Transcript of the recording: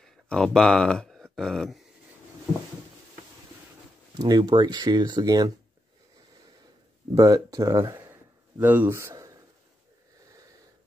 I'll buy new brake shoes again. But those